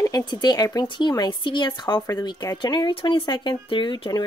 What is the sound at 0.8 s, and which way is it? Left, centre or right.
Speech, left.